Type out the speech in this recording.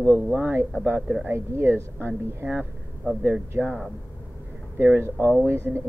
Will lie about their ideas on behalf of their job. There is always an